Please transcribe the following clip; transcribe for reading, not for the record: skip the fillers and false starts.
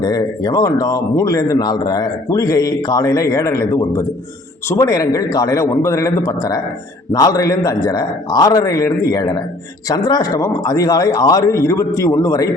யமகண்டம் 3லேருந்து 4:30, குளிகை காலையில் 7:30லேருந்து 9. சுப நேரங்கள் காலையில் 9:30லேருந்து 10:30, 4:30லேருந்து 5:30, 6:30லேருந்து 7:30. சந்திராஷ்டமம் அதிகாலை 6:21 வரை.